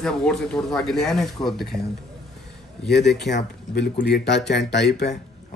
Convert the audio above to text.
आप गौर से थोड़ा सा आगे ले आए ना, इसको दिखाएं आप, ये देखें आप, बिल्कुल ये touch and type है।